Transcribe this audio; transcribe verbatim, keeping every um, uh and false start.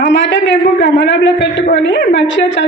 ఆ మాట మేము గమనంలో పెట్టుకొని మంచిగా.